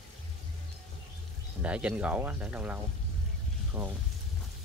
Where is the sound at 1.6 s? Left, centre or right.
Centre.